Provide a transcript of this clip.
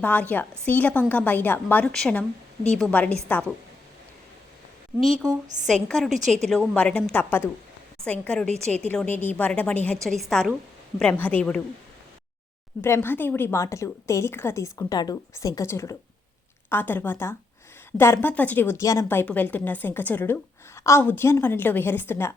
భార్య శీలభంగమైన మరుక్షణం నీవు మరణిస్తావు. నీకు శంకరుడి చేతిలో మరణం తప్పదు. శంకరుడి చేతిలోనే నీ మరణమని హెచ్చరిస్తారు బ్రహ్మదేవుడు. బ్రహ్మదేవుడి మాటలు తేలికగా తీసుకుంటాడు శంఖచూడుడు. ఆ తరువాత ధర్మధ్వజుడి ఉద్యానం వైపు వెళ్తున్న శంఖచూడుడు ఆ ఉద్యానవనంలో విహరిస్తున్న